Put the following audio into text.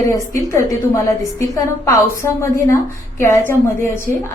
असतील तर ते तुम्हाला दिसतील, कारण पावसामध्ये ना केळाच्या मध्ये असे.